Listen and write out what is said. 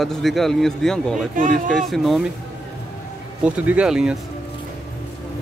De galinhas de Angola. É por isso que é esse nome, Porto de Galinhas.